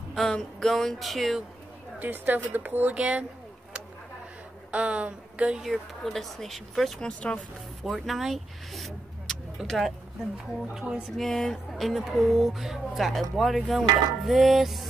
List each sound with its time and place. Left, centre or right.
0.1 s speech: centre
2.0 s speech: right
3.0 s speech: right
4.6 s a woman's voice: right
5.6 s speech: centre
7.0 s speech: centre
8.0 s speech: centre
10.7 s music: centre
11.1 s speech: centre